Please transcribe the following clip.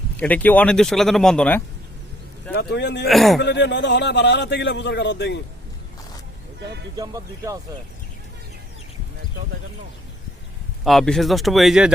এটা কি অনির্দিষ্টকালের জন্য বন্ধ না? বিশেষ দ্রষ্টব্য এই যে।